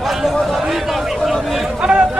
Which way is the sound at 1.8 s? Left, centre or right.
Centre.